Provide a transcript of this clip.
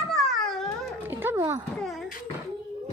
E tá bom.